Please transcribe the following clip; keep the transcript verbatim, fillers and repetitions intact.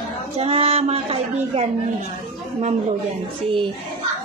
Tsaka mga kaibigan ni Ma'am Lo yan, si.